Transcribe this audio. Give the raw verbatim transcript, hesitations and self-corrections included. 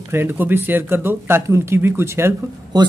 Friend को भी share कर दो ताकि उनकी भी कुछ हेल्प हो।